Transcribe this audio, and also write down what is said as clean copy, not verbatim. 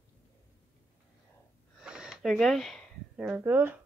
There we go. There we go.